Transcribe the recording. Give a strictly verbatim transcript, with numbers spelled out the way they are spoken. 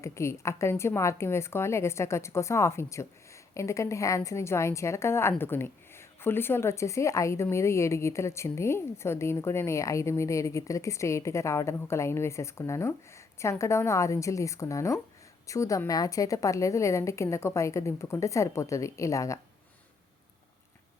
కి అక్కడి నుంచి మార్కింగ్ వేసుకోవాలి. ఎక్స్ట్రా ఖర్చు కోసం హాఫ్ ఇంచు, ఎందుకంటే హ్యాండ్స్ని జాయిన్ చేయాలి కదా అందుకుని. ఫుల్ షోల్డర్ వచ్చేసి ఐదు మీద ఏడు గీతలు వచ్చింది. సో దీన్ని కూడా నేను ఐదు మీద ఏడు గీతలకి స్ట్రైట్గా రావడానికి ఒక లైన్ వేసేసుకున్నాను. చంక డౌన్ ఆరు ఇంచులు తీసుకున్నాను. చూద్దాం, మ్యాచ్ అయితే పర్లేదు, లేదంటే కిందకో పైకో దింపుకుంటే సరిపోతుంది ఇలాగా.